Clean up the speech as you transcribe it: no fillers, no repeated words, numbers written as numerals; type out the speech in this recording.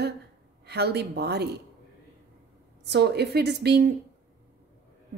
Healthy body. So if it is being